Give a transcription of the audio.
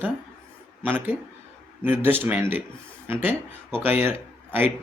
మనకి నిర్దిష్టమైనది. అంటే ఒక.